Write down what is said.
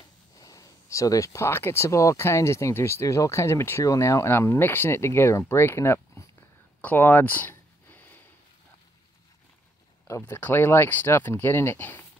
So there's pockets of all kinds of things. There's all kinds of material now, and I'm mixing it together. I'm breaking up clods of the clay-like stuff and getting it.